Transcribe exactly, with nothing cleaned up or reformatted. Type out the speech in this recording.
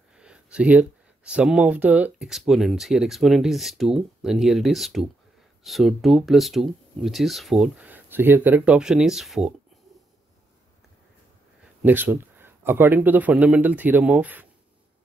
So here sum of the exponents, here exponent is two and here it is two. So two plus two, which is four. So here correct option is four. Next one, according to the fundamental theorem of